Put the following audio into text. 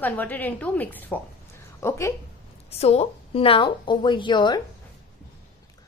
Converted into mixed form. Okay, so now over here.